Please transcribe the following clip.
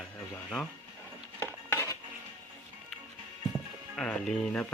ဥစ္စာနော်။အဲ့ဒါလေယာဉ်နဲ့။